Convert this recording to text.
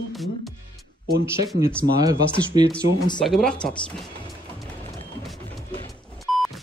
Und checken jetzt mal, was die Spedition uns da gebracht hat.